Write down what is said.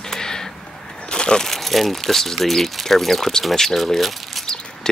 Oh, and this is the carabiner clips I mentioned earlier.